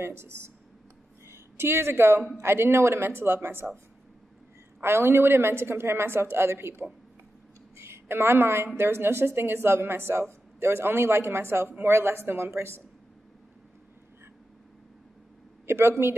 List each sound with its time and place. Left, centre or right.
0.0 s a woman's voice: right
4.8 s a woman's voice: right
7.7 s a sound: right
8.7 s a woman's voice: right
15.6 s speech: right